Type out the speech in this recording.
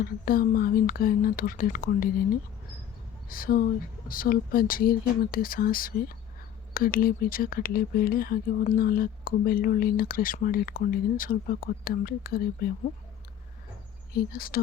ಅರ್ಧ ಮಾವಿನಕಾಯಿನ ತುರಿದಿಟ್ಕೊಂಡಿದ್ದೀನಿ. ಸೊ ಸ್ವಲ್ಪ ಜೀರಿಗೆ ಮತ್ತು ಸಾಸಿವೆ, ಕಡಲೆ ಬೀಜ, ಕಡಲೆಬೇಳೆ, ಹಾಗೆ ಒಂದು 4 ಬೆಳ್ಳುಳ್ಳಿನ ಕ್ರಷ್ ಮಾಡಿ ಇಟ್ಕೊಂಡಿದ್ದೀನಿ. ಸ್ವಲ್ಪ ಕೊತ್ತಂಬರಿ, ಕರಿಬೇವು. ಈಗ ಸ್ಟವ್.